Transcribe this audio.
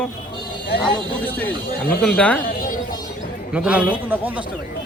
আলু 25 টাকা। আর নতুনটা? নতুন আলু? 50 টাকা।